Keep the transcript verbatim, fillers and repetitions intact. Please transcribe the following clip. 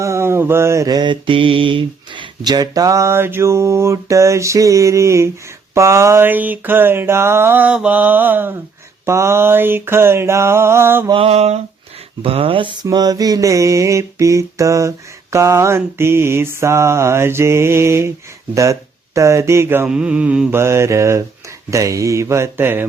वरती. जटाजूट शिरी पायी खडावा, पायी खडावा, भस्म विलेपित कांती साजे, दत्त दिगंबर दैवत.